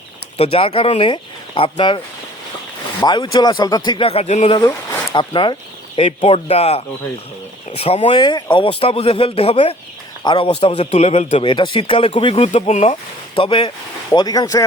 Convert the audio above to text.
তো যার কারণে আপনার বায়ু চলাচলটা ঠিক রাখার জন্য দাদু আপনার এই পর্দা সময়ে অবস্থা বুঝে ফেলতে হবে আর অবস্থা বুঝে তুলে ফেলতে হবে। এটা শীতকালে খুবই গুরুত্বপূর্ণ। তবে অধিকাংশ।